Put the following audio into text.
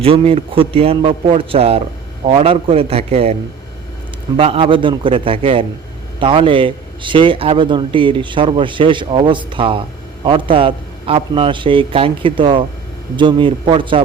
জমির খতিয়ান বা পর্চার অর্ডার করে থাকেন বা আবেদন করে থাকেন, তাহলে সেই আবেদনটির সর্বশেষ অবস্থা, অর্থাৎ আপনার সেই কাঙ্ক্ষিত জমির পর্চা।